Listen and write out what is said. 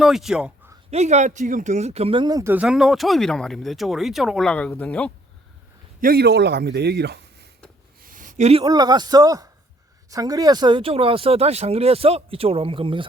있죠. 여기가 지금 금병릉 등산로 초입이란 말입니다. 이쪽으로 올라가거든요. 여기로 올라갑니다. 여기로. 여기 올라가서 상거리에서 이쪽으로 가서 다시 상거리에서 이쪽으로 오면 금병산.